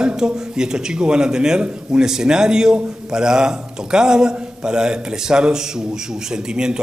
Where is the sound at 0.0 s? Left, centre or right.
Centre.